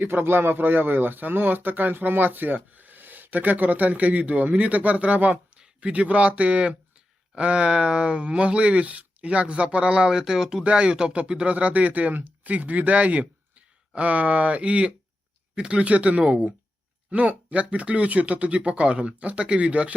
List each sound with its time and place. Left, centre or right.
0.0 s speech: right
5.5 s a sound: centre
5.9 s speech: right